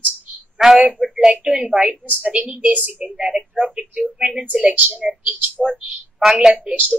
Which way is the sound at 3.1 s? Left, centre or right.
Right.